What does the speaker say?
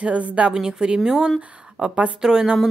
С давних времен построено.